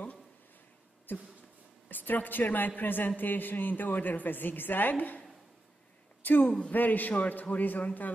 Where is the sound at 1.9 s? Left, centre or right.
Left.